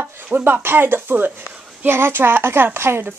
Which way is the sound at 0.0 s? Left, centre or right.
Right.